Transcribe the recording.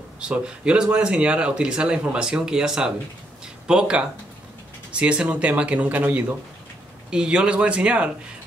So, yo les voy a enseñar a utilizar la información que ya saben, poca si es en un tema que nunca han oído, y yo les voy a enseñar.